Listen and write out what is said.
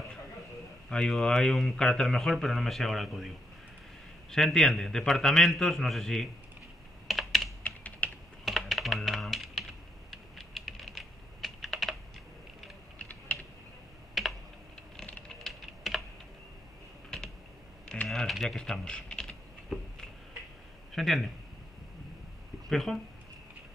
Hay un carácter mejor, pero no me sé ahora el código. ¿Se entiende? Departamentos, no sé si... Joder, con la... A ver, ya que estamos. ¿Se entiende? ¿Fijo?